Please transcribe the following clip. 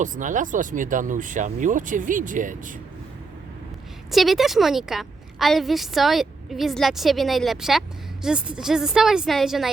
Znalazłaś mnie, Danusia. Miło cię widzieć. Ciebie też, Monika. Ale wiesz, co jest dla ciebie najlepsze? Że zostałaś znaleziona.